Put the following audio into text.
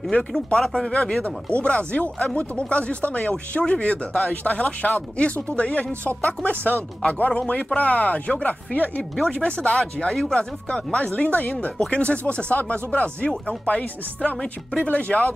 E meio que não para pra viver a vida, mano. O Brasil é muito bom por causa disso também, é o estilo de vida, tá? A gente tá relaxado. Isso tudo aí a gente só tá começando. Agora vamos aí pra geografia e biodiversidade. Aí o Brasil fica mais lindo ainda. Porque não sei se você sabe, mas o Brasil é um país extremamente privilegiado.